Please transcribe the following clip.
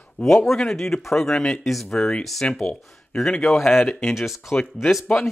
What we're going to do to program it is very simple. You're going to go ahead and just click this button.